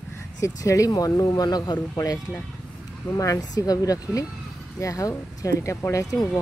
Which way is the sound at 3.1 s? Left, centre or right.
Left.